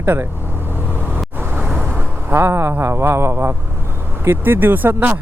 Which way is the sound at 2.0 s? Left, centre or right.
Right.